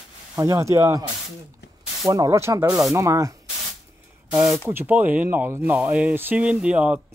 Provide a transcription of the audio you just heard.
Ho yog tias ua nom loj tshaj ntawd lawm no mas kuj tsis paub tias nom xib vib li.